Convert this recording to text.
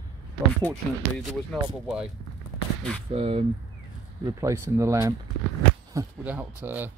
But unfortunately, there was no other way of replacing the lamp without